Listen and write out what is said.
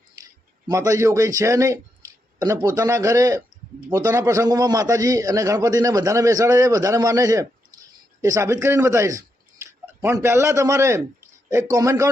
માતાજી જેવું કંઈ છે નહીં. અને પોતાના ઘરે પોતાના પ્રસંગોમાં માતાજી અને ગણપતિને બધાને બેસાડે છે, બધાને માને છે, એ સાબિત કરીને બતાવીશ. પણ પહેલાં તમારે એક કોમેન્ટ.